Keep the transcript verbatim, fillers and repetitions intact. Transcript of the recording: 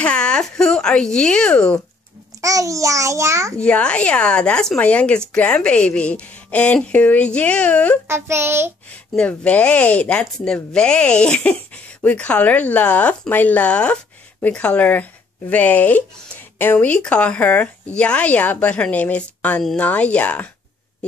Have, who are you? Uh, Yaya. Yaya, that's my youngest grandbaby. And who are you? Ave. Neve, that's Neve. We call her Love, my love. We call her Vay. And we call her Yaya, but her name is Anaya.